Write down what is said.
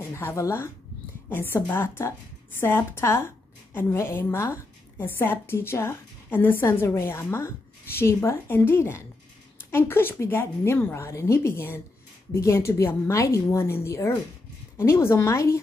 And Havilah, and Sabta, and Raamah, and Sabtecha, and the sons of Raamah, Sheba, and Dedan. And Cush begat Nimrod, and he began to be a mighty one in the earth. And he was a mighty